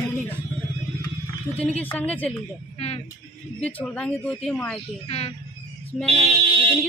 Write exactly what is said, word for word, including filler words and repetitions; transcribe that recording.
तू जिनके संग चली जा भी छोड़ देंगे दो तीन माए के। मैंने।